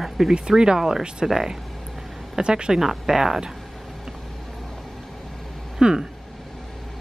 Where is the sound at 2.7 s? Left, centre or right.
Centre.